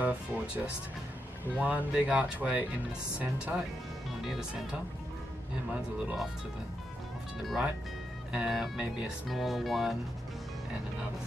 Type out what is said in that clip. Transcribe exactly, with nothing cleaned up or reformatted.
For just one big archway in the center, or near the center. Yeah, mine's a little off to the off to the right. Uh, maybe a smaller one and another.